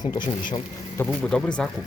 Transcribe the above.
Funt 80 to byłby dobry zakup.